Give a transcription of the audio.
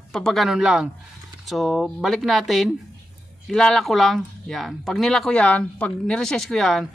Papaganon lang. So, balik natin. Ilalak ko lang. Yan. Pag nila ko yan, pag nirecess ko yan,